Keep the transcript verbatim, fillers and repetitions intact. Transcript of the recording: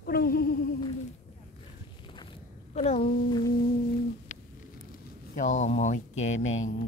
くるんくるん。今日もイケメン。